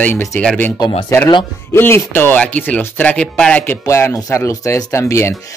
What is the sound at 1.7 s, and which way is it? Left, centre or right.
Speech, left.